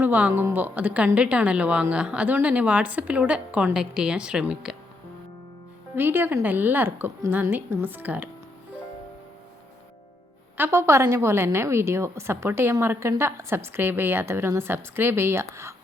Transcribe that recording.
വാങ്ങുമ്പോൾ അത് കണ്ടിട്ടാണല്ലോ വാങ്ങുക. അതുകൊണ്ട് തന്നെ വാട്സപ്പിലൂടെ കോൺടാക്റ്റ് ചെയ്യാൻ ശ്രമിക്കുക. വീഡിയോ കണ്ട എല്ലാവർക്കും നന്ദി, നമസ്കാരം. അപ്പോൾ പറഞ്ഞ പോലെ തന്നെ വീഡിയോ സപ്പോർട്ട് ചെയ്യാൻ മറക്കണ്ട. സബ്സ്ക്രൈബ് ചെയ്യാത്തവരൊന്ന് സബ്സ്ക്രൈബ് ചെയ്യുക.